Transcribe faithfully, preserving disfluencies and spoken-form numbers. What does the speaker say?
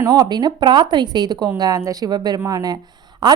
அப்படின்னு பிரார்த்தனை செய்துக்கோங்க அந்த சிவபெருமானை.